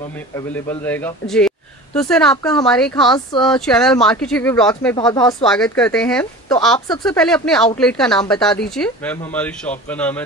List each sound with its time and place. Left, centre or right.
0.5 s speech: centre
4.9 s speech: centre
5.4 s speech: centre